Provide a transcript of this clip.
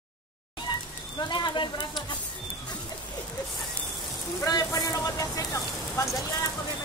No le jaló el brazo acá. Pero después no lo volvió a hacer, no. Cuando él iba a comer.